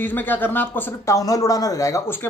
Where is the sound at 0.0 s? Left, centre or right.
Left.